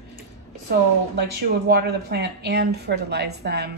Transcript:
So like she would water the plant and fertilize them.